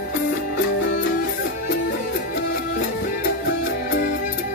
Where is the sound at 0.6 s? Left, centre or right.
Left.